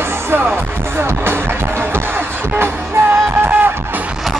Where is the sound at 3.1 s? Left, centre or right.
Right.